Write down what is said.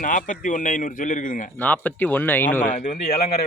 41,500 சொல்லியிருக்குதுங்க. 41,500. இது வந்து இளங்கரை.